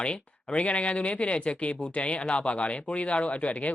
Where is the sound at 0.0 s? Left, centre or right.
Left.